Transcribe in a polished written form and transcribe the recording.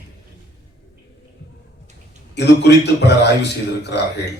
இது குறித்து பலர் ஆய்வு செய்திருக்கிறார்கள்.